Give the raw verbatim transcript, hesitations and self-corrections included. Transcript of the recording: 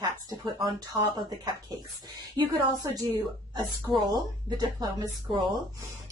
Cats to put on top of the cupcakes. You could also do a scroll, the diploma scroll.